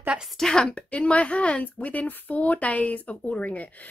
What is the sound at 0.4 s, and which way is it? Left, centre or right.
A woman's voice, centre.